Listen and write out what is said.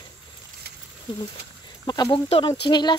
Makabugto ng tsinilas.